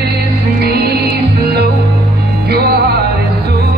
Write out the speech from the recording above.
Me slow. Your heart is.